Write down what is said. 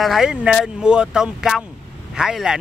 Thấy nên mua tôm công hay là.